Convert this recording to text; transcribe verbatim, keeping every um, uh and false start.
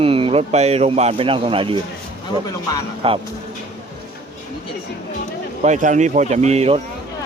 รถไปโรงพยาบาลไปนั่งตรงไหนดี นั่งรถไปโรงพยาบาลเหรอ ครับ นี่เจ็ดสิบ ไปทางนี้พอจะมีรถ